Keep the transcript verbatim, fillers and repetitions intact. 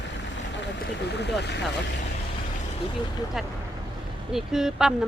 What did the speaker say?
เราก็จะไปดูบนยอดเขา ดูวิวทิวทัศน์ นี่คือปั๊มน้ำ